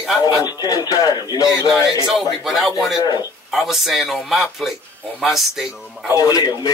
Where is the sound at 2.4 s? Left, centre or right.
Centre.